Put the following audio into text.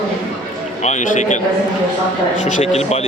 Aynı şekil. Şu şekil Bali.